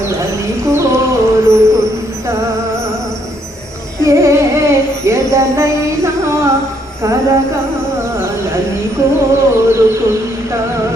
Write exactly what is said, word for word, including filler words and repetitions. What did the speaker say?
కోరుకుంటా, ఏ ఎదనైనా కరగాలని కోరుకుంటా.